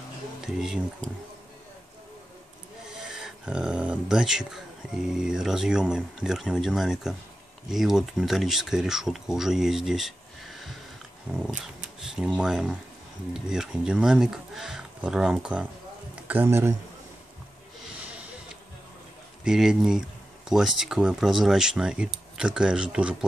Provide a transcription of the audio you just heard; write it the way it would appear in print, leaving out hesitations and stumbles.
Резинку. Датчик и разъемы верхнего динамика. И вот металлическая решетка уже есть здесь. Вот. Снимаем верхний динамик, рамка камеры передней пластиковая, прозрачная, и такая же тоже.